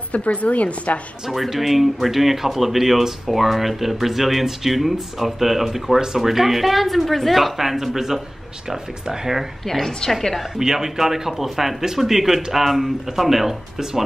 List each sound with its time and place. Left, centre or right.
0.1 s a woman's voice: left
1.6 s speech: centre
7.5 s speech: centre
9.7 s a woman's voice: centre
10.6 s speech: right
11.0 s speech: centre